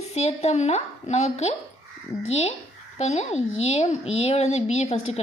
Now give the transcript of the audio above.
சேர்த்தோம்னா நமக்கு ஏ பாருங்க, ஏவிலேருந்து பிஏ ஃபஸ்ட்டு.